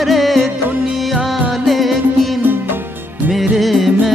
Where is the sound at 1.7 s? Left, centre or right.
Centre.